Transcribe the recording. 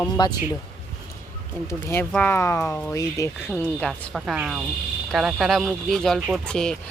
লম্বা ছিল, কিন্তু ভেবা ওই দেখুন গাছ পাকা আম, কারা কারা মুখ দিয়ে জল পড়ছে।